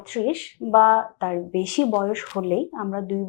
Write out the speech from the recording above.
30 বা তার বেশি বয়স হলেই আমরা 2